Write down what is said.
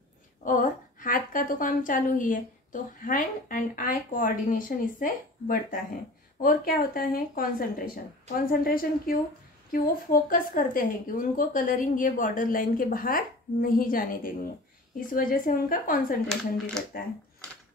और हाथ का तो काम चालू ही है, तो hand and I coordination इससे बढ़ता है। और क्या होता है, कंसंट्रेशन। कंसंट्रेशन क्यों? कि वो फोकस करते हैं कि उनको कलरिंग ये बॉर्डर लाइन के बाहर नहीं जाने देनी है, इस वजह से उनका कंसंट्रेशन भी बढ़ता है।